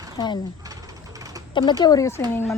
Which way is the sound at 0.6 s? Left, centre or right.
Centre.